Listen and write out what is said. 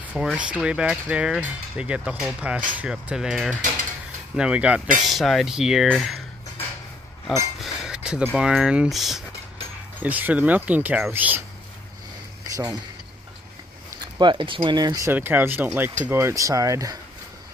Forest way back there. They get the whole pasture up to there. And then we got this side here up to the barns is for the milking cows. So, but it's winter, so the cows don't like to go outside.